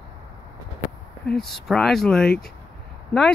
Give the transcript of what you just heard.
It's Surprise Lake. Nice.